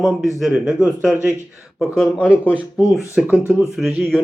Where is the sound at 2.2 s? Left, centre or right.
Left.